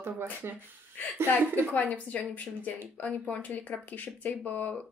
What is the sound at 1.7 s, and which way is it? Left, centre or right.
A woman's voice, left.